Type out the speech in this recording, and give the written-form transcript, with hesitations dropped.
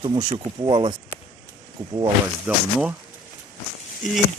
Тому що купувалась давно. І